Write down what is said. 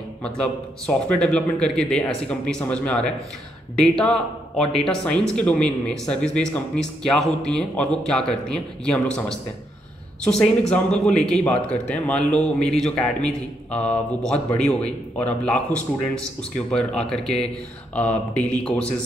मतलब software development करके दे ऐसी कंपनी समझ में आ रहा है। डेटा और डेटा साइंस के डोमेन में service based companies क्या होती हैं और वो क्या करती हैं, ये हम लोग समझते हैं। So same example को लेके ही बात करते हैं। मान लो मेरी जो अकेडमी थी वो बहुत बड़ी हो गई और अब लाखों स्टूडेंट्स उसके ऊपर आकर के डेली कोर्सेज।